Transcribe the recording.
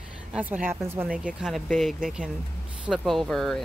That's what happens when they get kind of big. They can flip over.